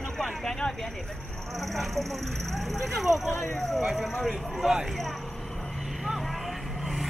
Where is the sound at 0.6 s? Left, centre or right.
Left.